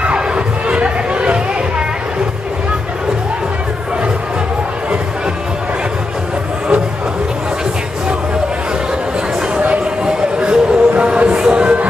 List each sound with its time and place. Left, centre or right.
0.0 s crowd: right
10.4 s music: right